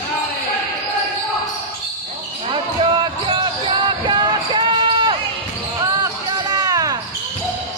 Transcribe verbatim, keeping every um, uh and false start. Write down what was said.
Occhio, occhio, occhio, occhio, occhio! Occhio là!